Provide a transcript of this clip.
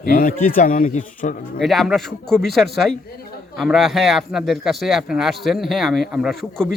মানে কি চান, মানে কি? এটা আমরা সূক্ষ্ম বিচার চাই। আমরা হ্যাঁ আপনাদের কাছে আপনারা আসছেন, হ্যাঁ আমরা সূক্ষ্ম।